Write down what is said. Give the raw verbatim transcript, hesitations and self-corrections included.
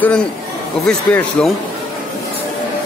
Student office bearers long.